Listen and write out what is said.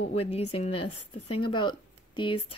With using this, the thing about these